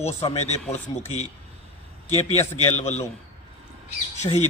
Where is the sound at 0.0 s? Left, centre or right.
Left.